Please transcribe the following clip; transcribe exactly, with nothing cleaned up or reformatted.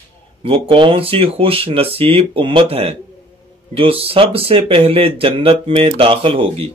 वो कौन सी खुश नसीब उम्मत है जो सबसे पहले जन्नत में दाखिल होगी?